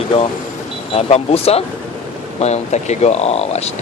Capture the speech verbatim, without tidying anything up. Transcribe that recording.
E, bambusa. Mają takiego, o właśnie.